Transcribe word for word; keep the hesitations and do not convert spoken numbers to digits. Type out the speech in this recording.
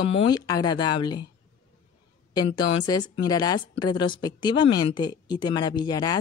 Muy agradable. Entonces mirarás retrospectivamente y te maravillarás.